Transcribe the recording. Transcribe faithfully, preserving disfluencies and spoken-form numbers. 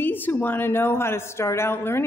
Who want to know how to start out learning.